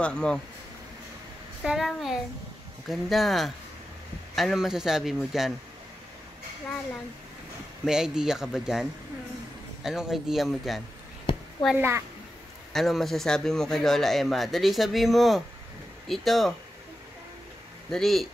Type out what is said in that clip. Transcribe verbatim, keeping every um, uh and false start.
Mo? Salamin. Maganda. Ano masasabi mo dyan? Wala lang. May idea ka ba dyan? Hmm. Anong idea mo dyan? Wala. Ano masasabi mo kay Lola Emma? Dali, sabi mo. Ito. Dali.